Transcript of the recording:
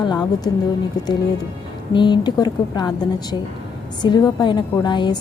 లాగుతుందో నీకు తెలియదు. నీ ఇంటి కొరకు ప్రార్థన చేయి. సిలువ పైన కూడా.